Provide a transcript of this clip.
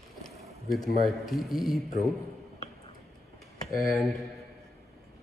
With my TEE probe, and